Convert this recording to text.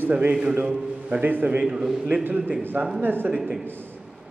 The way to do, that is the way to do. Little things, unnecessary things.